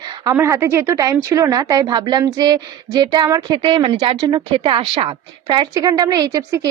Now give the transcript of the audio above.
আমার হাতে যেহেতু টাইম ছিল না, তাই ভাবলাম যে যেটা আমার খেতে, মানে যার জন্য খেতে আসা, ফ্রাইড চিকেনটা আমরা HFC।